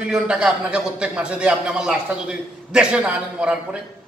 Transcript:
Million টাকা আপনাকে প্রত্যেক মাসে দিয়ে আপনি আমার লাশটা যদি দেশে না আনেন মরার পরে।